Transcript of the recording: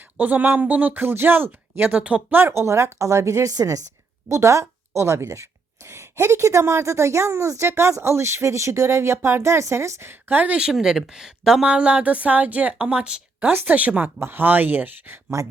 O zaman bunu kılcal ya da toplar olarak alabilirsiniz. Bu da olabilir. Her iki damarda da yalnızca gaz alışverişi görev yapar derseniz, kardeşim derim, damarlarda sadece amaç gaz taşımak mı? Hayır. Madde